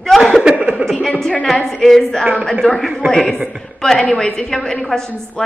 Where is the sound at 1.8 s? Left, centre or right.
Centre.